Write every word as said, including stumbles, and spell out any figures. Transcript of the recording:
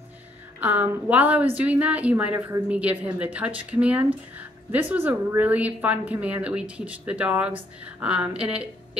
Um, while I was doing that, you might have heard me give him the touch command. This was a really fun command that we teach the dogs, um, and it,